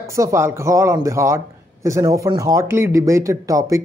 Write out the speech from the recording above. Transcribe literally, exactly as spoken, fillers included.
Effects of alcohol on the heart is an often hotly debated topic.